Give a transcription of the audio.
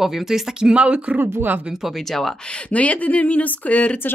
Powiem, to jest taki mały król buław, bym powiedziała. No jedyny minus rycerza.